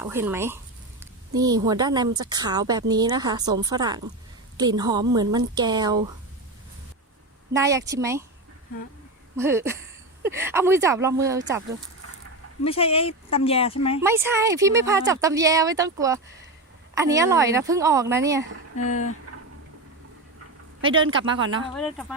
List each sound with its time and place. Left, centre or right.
0.0 s a woman's voice: centre
7.5 s a woman's voice: centre
9.3 s a woman's voice: centre
12.6 s speech: centre
14.0 s a woman's voice: centre
20.8 s a man's voice: right
21.7 s speech: centre